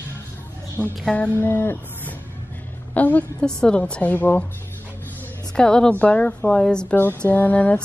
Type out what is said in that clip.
Some cabinets. Oh, look at this little table. It's got little butterflies built in, and it's